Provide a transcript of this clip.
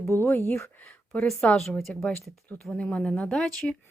Було їх пересаджувати. Як бачите, тут вони в мене на дачі.